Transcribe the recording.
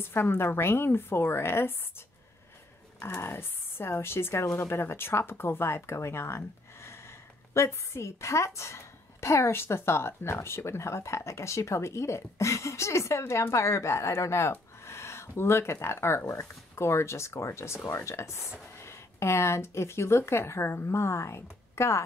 From the rainforest. So she's got a little bit of a tropical vibe going on. Let's see, pet. Perish the thought. No, she wouldn't have a pet. I guess she'd probably eat it. She's a vampire bat. I don't know. Look at that artwork. Gorgeous, gorgeous, gorgeous. And if you look at her, my gosh.